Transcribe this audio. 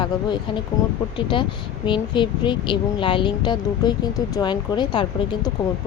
লাগাবো। এখানে কোমর পট্টিটা মেন ফেব্রিক এবং লাইনিংটা দুটোই কিন্তু জয়েন করে তারপরে কিন্তু কোমর।